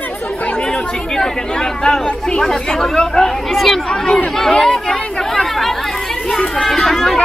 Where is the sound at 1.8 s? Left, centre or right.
Centre.